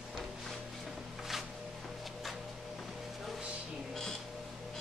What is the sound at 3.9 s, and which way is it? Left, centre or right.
Music, centre.